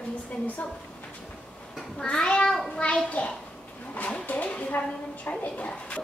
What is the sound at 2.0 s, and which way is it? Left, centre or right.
A child's voice, centre.